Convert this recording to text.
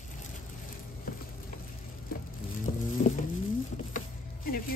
And if you